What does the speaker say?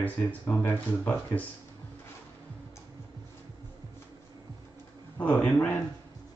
See, it's going back to the Butkus. Hello, Imran.